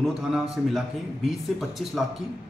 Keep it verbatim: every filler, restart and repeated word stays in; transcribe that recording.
दोनों थाना से मिला के बीस से पच्चीस लाख की।